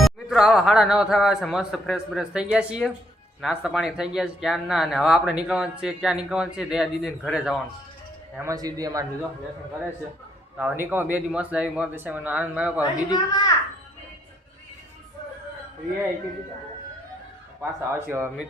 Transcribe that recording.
મિત્રો, હવે 9:30 થવા છે. મસ્ત ફ્રેશ બ્રેશ થઈ ગયા છીએ, નાસ્તા પાણી થઈ ગયા છે ક્યાં ના. અને હવે આપણે નીકળવાનું છે. ક્યાં નીકળવાનું છે? દયા દીદીને ઘરે જવાનું છે. હેમંત દીદી અમારે જો લેસન કરે છે. તો હવે નીકળવા 2 દી મસ્ત આવી મોર દશામાં આનંદ મળ્યો. પણ દીદી પાછા આવશે હવે.